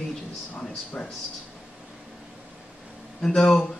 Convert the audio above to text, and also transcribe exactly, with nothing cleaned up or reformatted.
Pages unexpressed. And though